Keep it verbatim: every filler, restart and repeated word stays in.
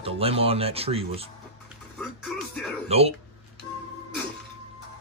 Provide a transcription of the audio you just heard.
The limb on that tree was... Nope.